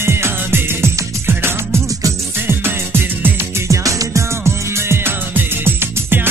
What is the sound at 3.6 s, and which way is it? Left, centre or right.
Music, right.